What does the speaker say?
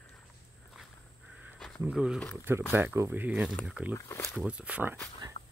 Let me go to the back over here and you can look towards the front.